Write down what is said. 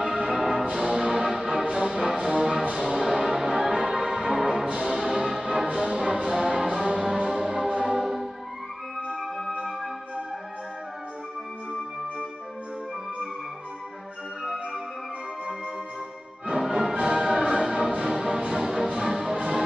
(no speech)